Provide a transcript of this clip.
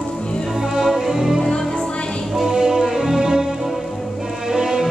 Beautiful. I love this lighting.